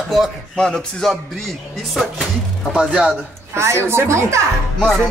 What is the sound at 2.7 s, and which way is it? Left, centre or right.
Speech, centre.